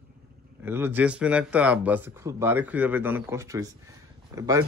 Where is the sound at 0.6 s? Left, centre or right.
Centre.